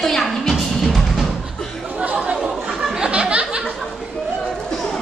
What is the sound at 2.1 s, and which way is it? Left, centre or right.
Chatter, right.